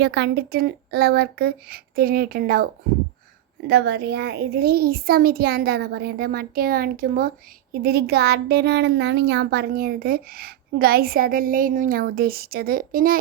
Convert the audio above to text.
കണ്ടിട്ടുള്ളവർക്ക് തിരിഞ്ഞിട്ടുണ്ടാവും. എന്താ പറയുക, ഇതിൽ ഈ സമയത്ത് ഞാൻ എന്താണ് പറയുന്നത്, മറ്റേ കാണിക്കുമ്പോൾ ഇതൊരു ഗാർഡനാണെന്നാണ് ഞാൻ പറഞ്ഞത് ഗൈസ്. അതല്ലായിരുന്നു ഞാൻ ഉദ്ദേശിച്ചത്. പിന്നെ.